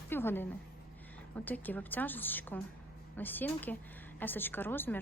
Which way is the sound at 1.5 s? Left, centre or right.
Centre.